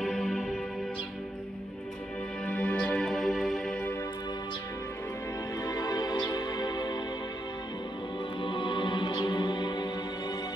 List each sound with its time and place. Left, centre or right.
0.0 s music: centre
2.4 s music: centre
3.1 s music: centre
5.6 s music: left
8.4 s music: left